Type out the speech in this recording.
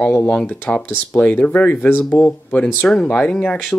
all along the top display. They're very visible, but in certain lighting actually,